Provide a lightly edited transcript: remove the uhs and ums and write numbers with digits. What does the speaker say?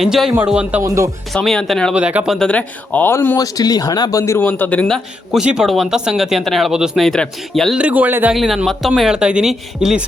Enjoy ಮಾಡುವಂಥ ಒಂದು ಸಮಯ ಅಂತಲೇ ಹೇಳ್ಬೋದು. ಯಾಕಪ್ಪ ಅಂತಂದರೆ ಆಲ್ಮೋಸ್ಟ್ ಇಲ್ಲಿ ಹಣ ಬಂದಿರುವಂಥದ್ರಿಂದ ಖುಷಿ ಪಡುವಂಥ ಸಂಗತಿ ಅಂತಲೇ ಹೇಳ್ಬೋದು ಸ್ನೇಹಿತರೆ. ಎಲ್ರಿಗೂ ಒಳ್ಳೆಯದಾಗಲಿ. ನಾನು ಮತ್ತೊಮ್ಮೆ ಹೇಳ್ತಾ ಇದ್ದೀನಿ, ಇಲ್ಲಿ.